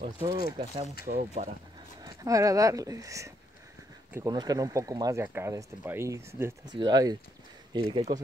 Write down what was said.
Pues todo lo que hacemos, todo para agradarles. Que conozcan un poco más de acá, de este país, de esta ciudad y de qué cosas.